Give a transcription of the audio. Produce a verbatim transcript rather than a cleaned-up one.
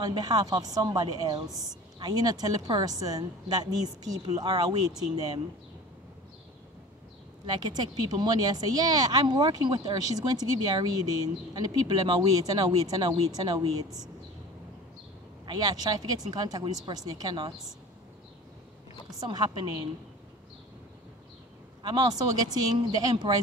On behalf of somebody else, and you not tell the person that these people are awaiting them. Like you take people money and say, yeah, I'm working with her. She's going to give you a reading. And the people them I wait and I wait and I wait and I wait. And yeah, try to get in contact with this person, you cannot. There's something happening. I'm also getting the Emperor.